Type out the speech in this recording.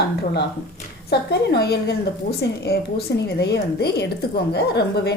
Control ஆகும். சர்க்கரை நோயாளிகள் இந்த பூசணி விதையை வந்து எடுத்துக்கோங்க, ரொம்பவே.